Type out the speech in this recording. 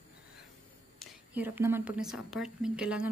Hirap naman pag nasa apartment, kailangan.